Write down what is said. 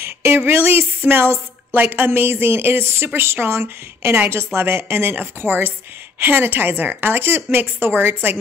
It really smells like amazing. It is super strong and I just love it. And then of course, Hannitizer. I like to mix the words, like